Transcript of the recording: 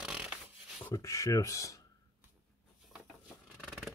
Quick shifts.